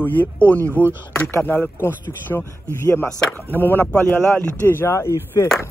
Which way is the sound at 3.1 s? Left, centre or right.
Centre.